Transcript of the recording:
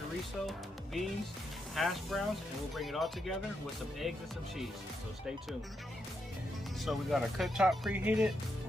Chorizo, beans, hash browns, and we'll bring it all together with some eggs and some cheese. So stay tuned. So we got our cooktop preheated.